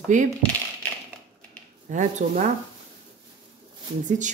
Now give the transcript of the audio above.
زبيب هانتوما نزيد.